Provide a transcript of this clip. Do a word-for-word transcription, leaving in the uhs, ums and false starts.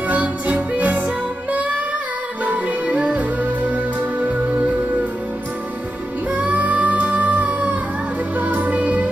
Wrong to be so mad about you. Mad about you.